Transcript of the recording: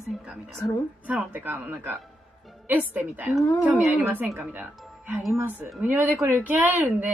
せんかみたいな。サロン。サロンってか、なんか、エステみたいな。興味ありませんかみたいな。いや、あります。無料でこれ受けられるんで。